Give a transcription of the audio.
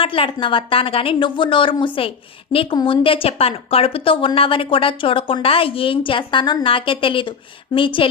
మాట్లాడుతున్నావు అత్త అనగానే నువ్వు నోరు మూసేయి, నీకు ముందే చెప్పాను, కడుపుతో ఉన్నావని కూడా చూడకుండా ఏం చేస్తానో నాకే తెలీదు. మీ చెల్లి.